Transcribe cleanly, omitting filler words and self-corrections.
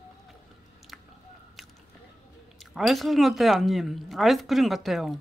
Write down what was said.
아이스크림 같아요, 아님. 아이스크림 같아요.